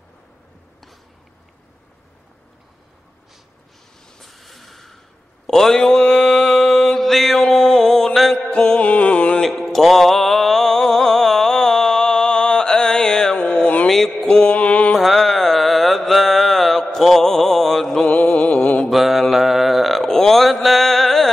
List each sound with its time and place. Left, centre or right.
4.2 s vehicle: centre
5.5 s mantra: centre
8.5 s music: centre
9.4 s mantra: centre
13.4 s a sound: centre
13.8 s mantra: centre
14.3 s mantra: left
15.0 s mantra: centre
18.0 s mantra: left
18.9 s mantra: centre